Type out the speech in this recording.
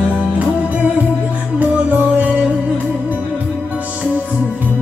到底无路的时阵。